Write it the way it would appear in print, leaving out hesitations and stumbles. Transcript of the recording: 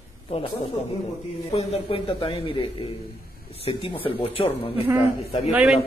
Todas las cosas tiempo tiene? Pueden dar cuenta también, mire, sentimos el bochorno en esta, está abierto.